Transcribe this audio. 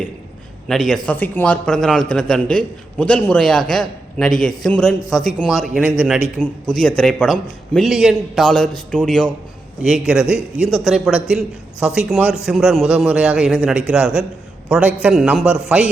நடிகர் சசிகுமார் பிறந்தநாள் தினத்தன்று முதல் முறையாக நடிகை சிம்ரன் சசிகுமார் இணைந்து நடிக்கும் புதிய திரைப்படம் million dollar studio இயக்கிறது. இந்த திரைப்படத்தில் சசிகுமார் சிம்ரன் முதல் முறையாக இணைந்து நடிக்கிறார்கள். Production number 5.